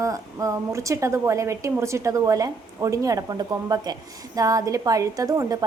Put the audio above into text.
മുറിച്ചിട്ടതുപോലെ, വെട്ടി മുറിച്ചിട്ടതുപോലെ ഒടിഞ്ഞു കിടപ്പുണ്ട് കൊമ്പൊക്കെ. ദാ അതിൽ പഴുത്തതും ഉണ്ട്.